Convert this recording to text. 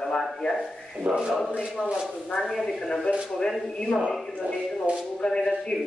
Апелација. Да, да. Она имала сознание дека на Врховен има веќе донесена одлука негативна.